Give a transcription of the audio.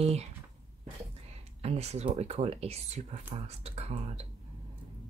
And this is what we call a super fast card.